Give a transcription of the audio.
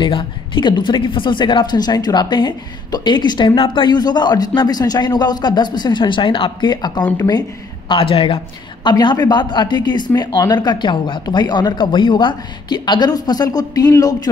मिलेगा। ठीक है, दूसरे की फसल से अगर आप सनशाइन चुराते हैं तो एक स्टेमिना आपका यूज होगा और जितना भी सनशाइन होगा उसका 10% सनशाइन आपके अकाउंट में आ जाएगा। अब यहाँ पे बात आती है कि इसमें ऑनर का क्या होगा। तो भाई ऑनर का वही होगा कि अगर उस फसल को 3 लोग